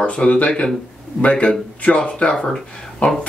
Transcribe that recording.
So that they can make a just effort on